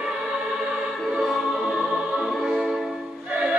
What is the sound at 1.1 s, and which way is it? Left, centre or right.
Music, centre.